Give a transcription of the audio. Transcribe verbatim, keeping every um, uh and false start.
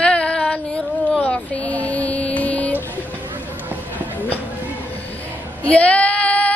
الرحيم. يا.